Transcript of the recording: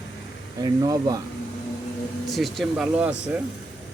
নবা সিস্টেম ভালো আছে।